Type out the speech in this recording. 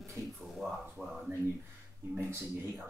Keep for a while as well, and then you mix it, you heat up.